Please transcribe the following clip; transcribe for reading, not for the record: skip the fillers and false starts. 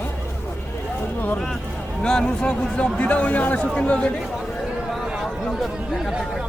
না, নুরসালাম খুলছিলাম দিদা ওই 250 কিলো।